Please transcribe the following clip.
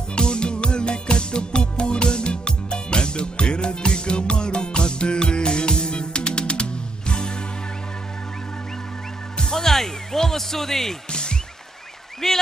තුණු වැලි කැට පුපුරන මැද පෙරදිග මරු කතරේ. හොඳයි, බොහොම ස්තුතියි.